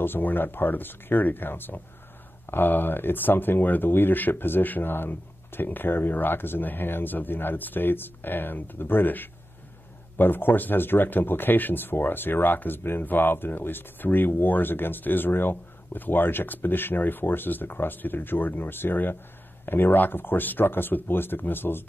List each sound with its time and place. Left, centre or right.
0.0 s speech: left